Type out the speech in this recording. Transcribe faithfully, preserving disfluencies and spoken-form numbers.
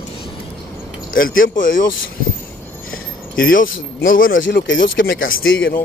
El tiempo de Dios. Y Dios, no es bueno decirlo que Dios que me castigue, no.